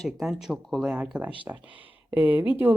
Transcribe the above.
Gerçekten çok kolay arkadaşlar. Video.